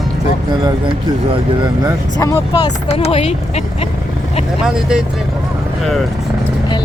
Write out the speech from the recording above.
Teknelerden keza gelenler. Siamo a posto noi? Le mani dentro. Evet.